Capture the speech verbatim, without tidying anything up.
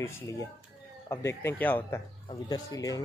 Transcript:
इसलिए। अब देखते हैं क्या होता है, अब इधर से लेंगे।